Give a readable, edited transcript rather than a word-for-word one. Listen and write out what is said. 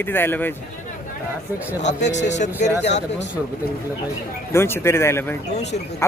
किती जायला पाहिजे? अपेक्षा शेतकऱ्याची अपेक्षा. 200 रुपये तरी विकलं पाहिजे. 200 तरी जायला पाहिजे. 200 रुपये.